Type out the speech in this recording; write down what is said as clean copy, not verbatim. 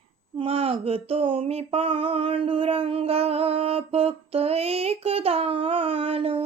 मागतो मी पांडुरंगा फक्त एक दान.